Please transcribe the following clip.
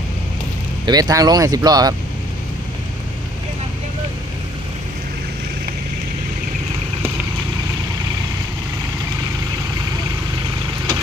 เดี๋ยวไปทางลงให้ 10 ล้อครับ